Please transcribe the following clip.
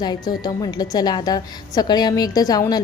जायचं होतं. म्हटलं चला आता सकाळी आम्ही एकदा जाऊन आलो.